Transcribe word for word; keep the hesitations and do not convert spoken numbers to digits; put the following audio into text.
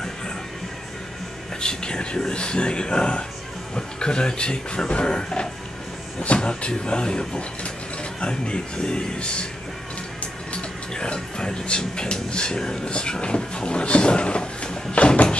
Right now. And she can't hear a thing. Uh, what could I take from her? It's not too valuable. I need these. Yeah, I'm finding some pins here. Let's try and pull this out. She